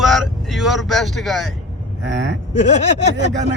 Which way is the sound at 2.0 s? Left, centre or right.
Right.